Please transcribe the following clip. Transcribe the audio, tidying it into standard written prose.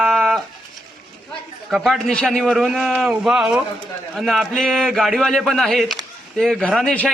कपाट निशाणीवरून उभा आहो आणि आपले गाडीवाले पण आहेत, ते घराणेशाही.